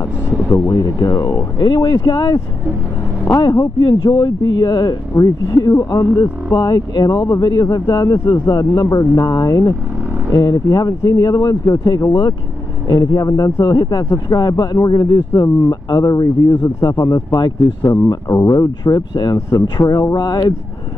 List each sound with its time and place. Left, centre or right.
0.5 s speech: left
1.6 s speech: left
3.3 s speech: left
19.8 s speech: left